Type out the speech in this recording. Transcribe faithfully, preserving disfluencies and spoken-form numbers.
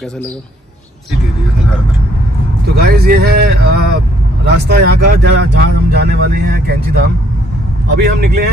कैसा लगा? तो गाइस ये है आ, रास्ता यहाँ का जहाँ जहाँ हम जाने वाले हैं कैंची धाम। अभी हम निकले हैं।